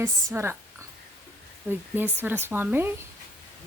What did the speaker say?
Vighneshwara Swamy.